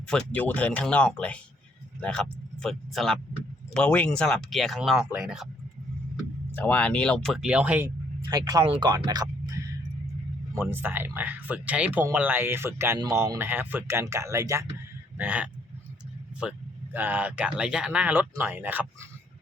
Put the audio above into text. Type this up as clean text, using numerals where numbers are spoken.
ฝึกยูเทิร์นข้างนอกเลย นะครับ ฝึกสลับเบอร์วิ่งสลับเกียร์ข้างนอกเลยนะครับ แต่ว่าอันนี้เราฝึกเลี้ยวให้คล่องก่อนนะครับ หมุนสายมา ฝึกใช้พวงมาลัยฝึกการมองนะฮะฝึกการกะระยะ นะฮะ ฝึก กะระยะหน้ารถหน่อยนะครับ